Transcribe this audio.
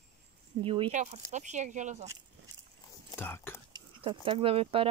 Juj. Jo, furt lepší jak železo. Tak. Tak takhle vypadá.